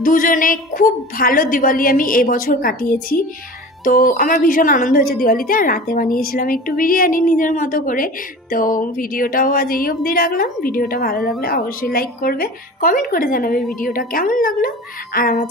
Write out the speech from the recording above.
দুজনে খুব ভালো দিওয়ালি আমি এবছর কাটিয়েছি। তো আমার ভীষণ আনন্দ হয়েছে দিওয়ালিতে। আর রাতে বানিয়েছিলাম একটু বিরিয়ানি নিজের মতো করে। তো ভিডিওটাও আজ এই অবধি রাখলাম। ভিডিওটা ভালো লাগলে অবশ্যই লাইক করবে, কমেন্ট করে জানাবে ভিডিওটা কেমন লাগলো। আর আমার